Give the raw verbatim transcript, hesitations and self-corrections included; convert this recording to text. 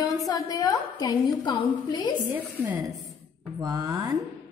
Crayons are there? Can you count, please? Yes, miss. One.